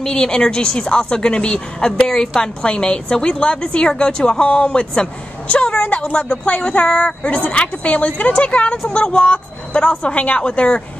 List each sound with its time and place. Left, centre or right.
0.0 s a woman's voice: centre
5.5 s a sound: left
5.9 s a woman's voice: left